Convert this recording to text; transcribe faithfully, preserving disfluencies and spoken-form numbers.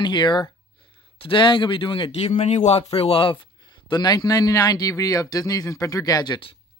Here. Today I'm going to be doing a D V D walkthrough of the nineteen ninety-nine D V D of Disney's Inspector Gadget.